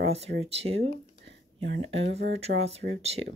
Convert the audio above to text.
Draw through 2, yarn over, draw through 2.